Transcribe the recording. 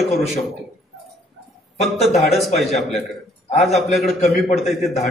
करू शकतो. फक्त धाडस पाहिजे आपल्याकडे. आज आपल्याकडे कमी पडतंय ते धाडस.